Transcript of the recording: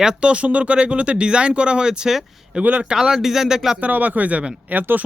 এত সুন্দর করে এগুলোতে ডিজাইন করা হয়েছে, এগুলোর কালার ডিজাইন দেখলে আপনারা অবাক হয়ে যাবেন। এত।